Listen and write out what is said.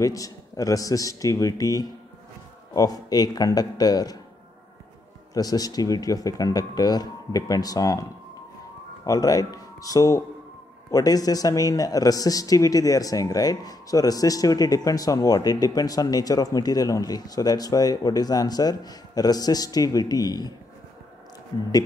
Which resistivity of a conductor depends on. All right, so what is this? I mean, resistivity they are saying, right? So resistivity depends on what? It depends on nature of material only. So that's why what is the answer? Resistivity